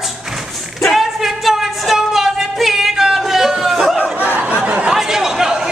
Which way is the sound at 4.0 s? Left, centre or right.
Right.